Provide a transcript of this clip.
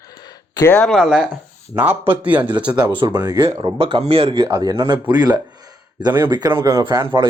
கேரளாவில் 45 லட்சத்தை வசூல் பண்ணியிருக்கு. ரொம்ப கம்மியாக இருக்குது. அது என்னென்னு புரியல. இதனையும் விக்ரமுக்கு அங்கே ஃபேன் ஃபாலோ.